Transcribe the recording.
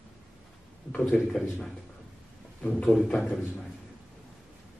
Il potere carismatico, l'autorità carismatica.